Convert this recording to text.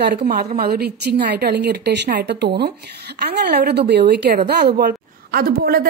മാത്രം അതൊരു ഇച്ചിങ് ആയിട്ടോ അല്ലെങ്കിൽ ഇറിറ്റേഷൻ ആയിട്ടോ തോന്നും. അങ്ങനെയുള്ളവർ ഇത് ഉപയോഗിക്കരുത്. അതുപോലെ.